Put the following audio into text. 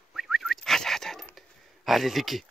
Hadi, hadi, hadi. Hadi Liki.